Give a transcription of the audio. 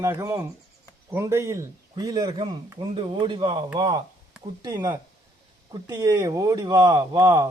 நகமும் கொண்டையில் குயிலரகம் கொண்டு ஓடி வா வா குட்டியே ஓடி வா வா.